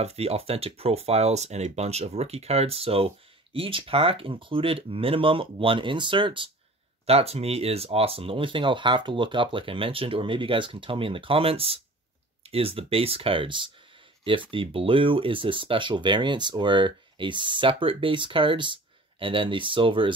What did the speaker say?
The authentic profiles and a bunch of rookie cards. So each pack included minimum one insert. That to me is awesome. The only thing I'll have to look up, like I mentioned, or maybe you guys can tell me in the comments, is the base cards. If the blue is a special variance or a separate base cards, and then the silver is